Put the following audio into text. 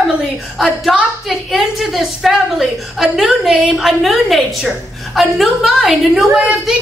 Family, adopted into this family, a new name, a new nature, a new mind, a new way of thinking.